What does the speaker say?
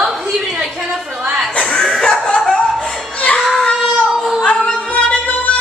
Love leaving Ikenna for last. No! I was running away!